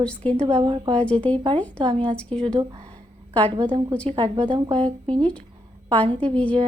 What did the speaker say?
কিন্তু ব্যবহার করা যেতেই পারে। তো আমি আজকে শুধু কাঠবাদাম কুচি, কাঠবাদাম কয়েক মিনিট পানিতে ভিজিয়ে।